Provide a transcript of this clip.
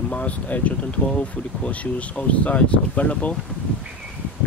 Must at Jordan 12 Full Shoes all size available.